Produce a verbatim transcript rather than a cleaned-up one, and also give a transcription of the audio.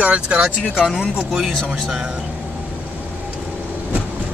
कराची के कानून को कोई नहीं समझता यार।